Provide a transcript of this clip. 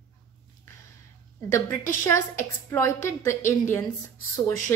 The Britishers exploited the Indians socially.